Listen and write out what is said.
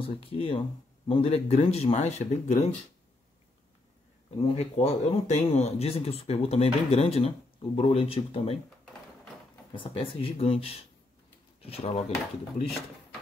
Aqui, ó. A mão dele é grande demais, é bem grande. Eu não recordo, eu não tenho. Dizem que o Super Buu também é bem grande, né? O Broly antigo também. Essa peça é gigante. Deixa eu tirar logo ele aqui do blister.